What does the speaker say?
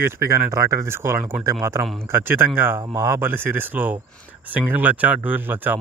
HP కానీ tractor తీసుకోవాలనుకుంటే మాత్రం ఖచ్చితంగా మహాబలి సిరీస్లో సింగిల్ క్లచ్చా డ్యూయల్ క్లచ్చా.